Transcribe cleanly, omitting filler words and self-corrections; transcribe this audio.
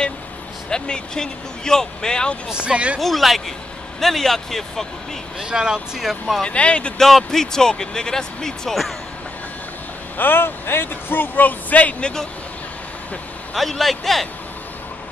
That mean King of New York, man. I don't give a fuck who like it. None of y'all can't fuck with me, man. Shout out TF Mafia. And that ain't the Don P talking, nigga. That's me talking. Huh? That ain't the Crew Rose, nigga. How you like that?